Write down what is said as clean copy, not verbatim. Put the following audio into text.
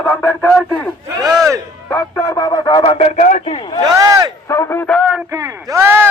आंबेडकर की जय. डॉक्टर बाबासाहेब आंबेडकर की जय. संविधान की जय.